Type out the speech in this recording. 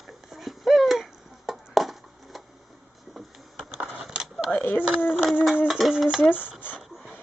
O, jest, jest, jest, jest, jest, jest.